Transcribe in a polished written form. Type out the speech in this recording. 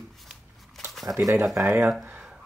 Thì đây là cái.